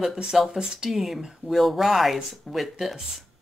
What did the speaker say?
That the self-esteem will rise with this.